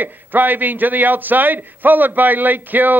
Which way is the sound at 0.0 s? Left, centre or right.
Right.